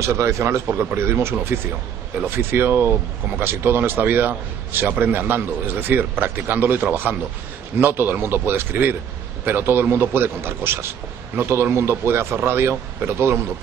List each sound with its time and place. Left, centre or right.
0.0 s a man's voice: right